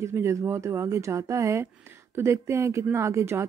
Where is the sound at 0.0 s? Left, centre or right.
Right.